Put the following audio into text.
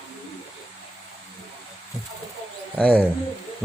เออ